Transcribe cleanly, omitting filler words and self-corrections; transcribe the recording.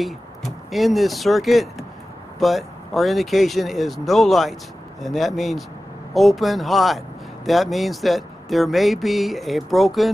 In this circuit, but our indication is no lights, and that means open hot. That means that there may be a broken